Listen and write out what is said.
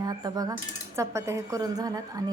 आता बघा चपात्या हे करून झाल्यात आणि.